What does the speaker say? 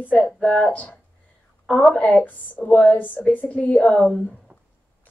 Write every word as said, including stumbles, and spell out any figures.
Said that ARMX was basically um,